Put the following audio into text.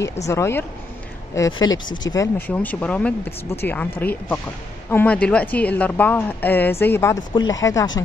زراير. فيليبس وتيفال ما فيهمش برامج، بتظبطي عن طريق بكر. هما دلوقتي الأربعة زي بعض في كل حاجة عشان.